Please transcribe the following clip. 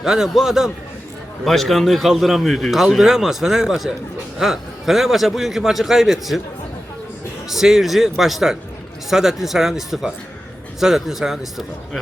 Yani bu adam Başkanlığı kaldıramıyor diyorsun. Kaldıramaz Fenerbahçe. Ha, Fenerbahçe bugünkü maçı kaybetsin. Seyirci başlar. Sadettin Saran istifa. Sadettin Saran istifa.